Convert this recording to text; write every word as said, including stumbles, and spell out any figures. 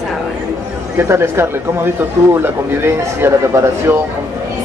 ¿Qué tal, Scarlett? ¿Cómo has visto tú la convivencia, la preparación?